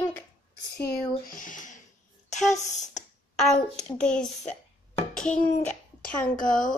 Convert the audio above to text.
To test out this King Tango.